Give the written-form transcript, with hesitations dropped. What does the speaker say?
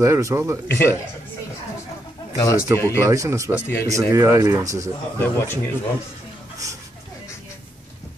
There as well, look. Yeah. No, that's double glazing as well. That's the Is it the aliens, is it? They're watching it as well.